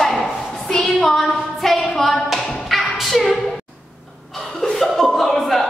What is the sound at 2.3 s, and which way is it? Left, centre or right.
Music, centre.